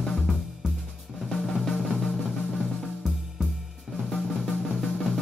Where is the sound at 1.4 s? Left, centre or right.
Centre.